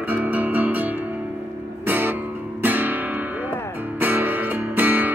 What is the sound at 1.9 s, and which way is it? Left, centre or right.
Music, right.